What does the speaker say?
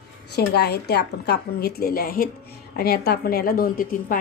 शेंगा आहेत त्या आपण कापून घेतलेल्या आहेत. आणि आता आपण याला 2 ते 3 पाणी.